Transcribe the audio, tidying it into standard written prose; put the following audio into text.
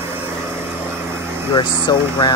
You are so round.